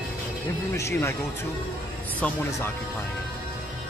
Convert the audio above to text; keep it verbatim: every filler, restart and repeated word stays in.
Every machine I go to, someone is occupying it.